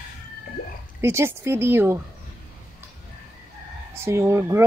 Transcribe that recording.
They just feed you. So you will grow.